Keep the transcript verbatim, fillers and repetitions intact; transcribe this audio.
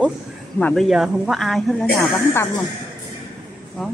Mà bây giờ không có ai hết cả nhà, vắng tanh rồi. Đó.